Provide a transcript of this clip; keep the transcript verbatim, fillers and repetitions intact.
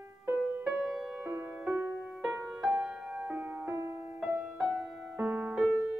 (no speech)